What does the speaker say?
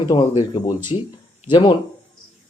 তোমাদেরকে বলছি, যেমন।